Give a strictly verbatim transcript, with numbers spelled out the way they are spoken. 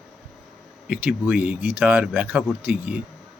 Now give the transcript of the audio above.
একটি বইয়ে গীতার ব্যাখ্যা করতে গিয়ে।